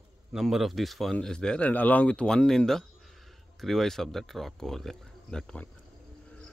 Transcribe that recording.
Number of this fern is there, and along with one in the crevice of that rock over there, that one.